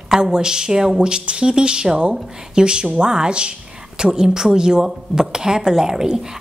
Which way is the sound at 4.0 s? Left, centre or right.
Right.